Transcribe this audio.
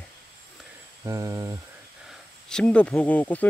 심도 보고 꽃.